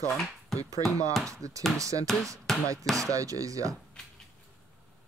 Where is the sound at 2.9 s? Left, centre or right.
Right.